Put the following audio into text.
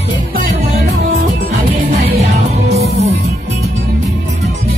(no speech)